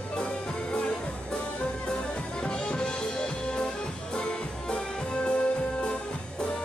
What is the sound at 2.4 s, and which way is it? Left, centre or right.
Music, left.